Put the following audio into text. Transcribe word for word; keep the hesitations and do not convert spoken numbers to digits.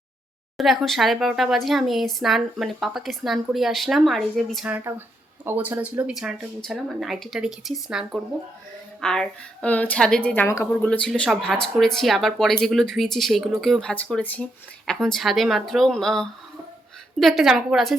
এখন সাড়ে বারোটা বাজে, আমি স্নান মানে পাপাকে স্নান করিয়ে আসলাম। আর এই যে বিছানাটা অগোছালো ছিল, বিছানাটা গুছালাম, আর নাইটিটা রেখেছি, স্নান করব। আর ছাদে যে জামা কাপড়গুলো ছিল সব ভাঁজ করেছি, আবার পরে যেগুলো ধুয়েছি সেইগুলোকেও ভাঁজ করেছি। এখন ছাদে মাত্র দু একটা জামা কাপড় আছে।